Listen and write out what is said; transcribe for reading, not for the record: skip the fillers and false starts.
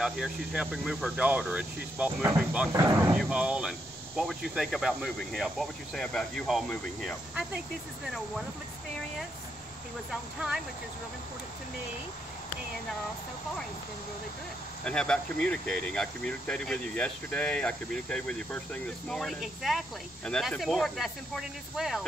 Out here, she's helping move her daughter, and she's bought moving boxes from UHaul. And what would you think about moving help? What would you say about UHaul moving help? I think this has been a wonderful experience. He was on time, which is real important to me, and so far it's been really good. And how about communicating? I communicated with you yesterday. I communicated with you first thing this morning. Exactly. And that's important. That's important as well.